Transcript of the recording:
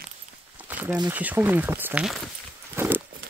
Als je daar met je schoenen in gaat staan.